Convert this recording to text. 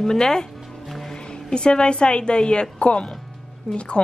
Né? E você vai sair daí como? Me conta.